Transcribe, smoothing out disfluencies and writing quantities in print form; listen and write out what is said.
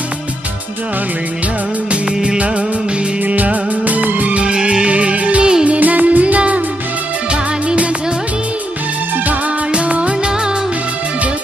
Darling, love me, love me, love me. ನೀನೆ ನನ್ನ ಬಾಳಿನ ಜೋಡಿ, ಬಾಳೋಣ.